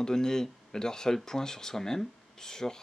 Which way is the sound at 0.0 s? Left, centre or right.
Centre.